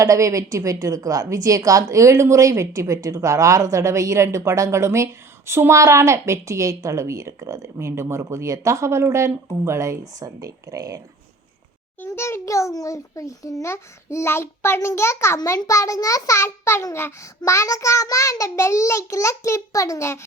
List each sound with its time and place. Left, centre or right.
0.0 s a woman's voice: right
12.0 s a child's voice: left